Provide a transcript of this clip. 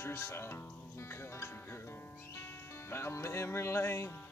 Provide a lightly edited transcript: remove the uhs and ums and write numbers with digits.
Country songs and country girls, my memory lane.